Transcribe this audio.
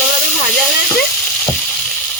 ভালোভাবে ভাজা হয়েছে।